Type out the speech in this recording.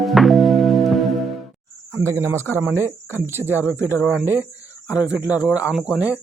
అందరికీ నమస్కారం అండి. కనిపించేది 60 ఫీట్ల రోడ్ అండి. 60 ఫీట్ల రోడ్ అనుకొని.